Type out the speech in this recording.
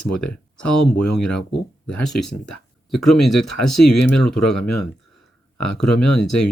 모델, 사업 모형이라고 할 수 있습니다. 그러면 이제 다시 UML로 돌아가면, 그러면 이제